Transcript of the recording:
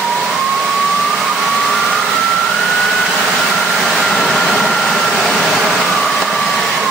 (no speech)